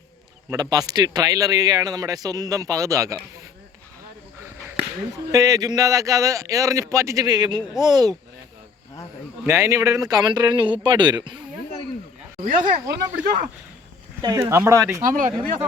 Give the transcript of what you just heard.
നമ്മുടെ first trial എറിയുകയാണ് നമ്മുടെ സ്വന്തം പകുതാക്കാം. ഏ ജുംനാഥാക്കാതെ എറിഞ്ഞ് പറ്റിച്ചിട്ട്. ഓ, ഞാൻ ഇനി ഇവിടെ ഇരുന്ന് കമന്ററി എറിഞ്ഞ് ഊപ്പാട് വരും. നമ്മുടെ.